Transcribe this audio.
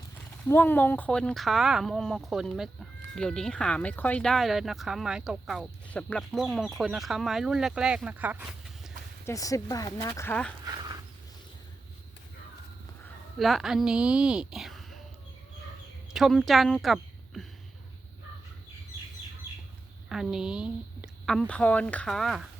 ม่วงมงคลค่ะม่วงมงคลไม่เดี๋ยวนี้หาไม่ค่อยได้แล้วนะคะ ไม้เก่าๆสำหรับม่วงมงคลนะคะ ไม้รุ่นแรก ๆนะคะ70 บาทนะคะ และอันนี้ ชมจันทร์กับ อันนี้อัมพรค่ะ